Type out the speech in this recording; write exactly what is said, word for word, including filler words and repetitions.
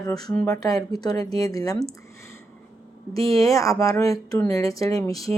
রসুন বাটা এর ভিতরে দিয়ে দিলাম। দিয়ে আবারও একটু নেড়ে চেড়ে মিশিয়ে।